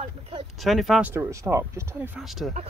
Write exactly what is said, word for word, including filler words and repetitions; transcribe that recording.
Turn it faster, it'll stop. Just turn it faster.